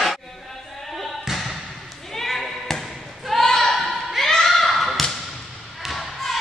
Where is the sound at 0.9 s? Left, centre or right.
Centre.